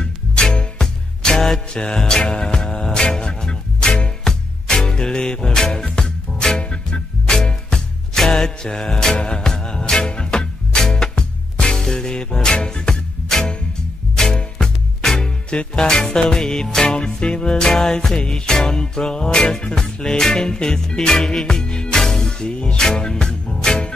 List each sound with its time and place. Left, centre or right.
0.0 s music: centre
1.8 s music: left
6.6 s music: centre